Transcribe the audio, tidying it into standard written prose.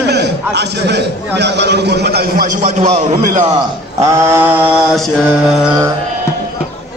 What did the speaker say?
Bẹ́ẹ̀ àṣẹ bẹ́ẹ̀ ní agbára orúkọ mọ́tà fún aṣíwájú wa Ọ̀rúnmìlà àṣẹ.